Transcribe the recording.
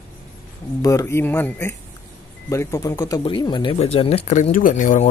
Beriman. Balikpapan Kota Beriman ya bacaannya. Keren juga nih orang-orang.